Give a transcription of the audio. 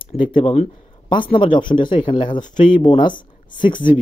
দেখতে পাবেন 5 নাম্বার যে অপশনটি আছে এখানে লেখা আছে free bonus 6 GB।